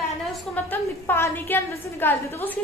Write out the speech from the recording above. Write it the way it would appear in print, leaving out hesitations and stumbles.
मैंने उसको मतलब पानी के अंदर से निकाल दिया था, वो उसकी।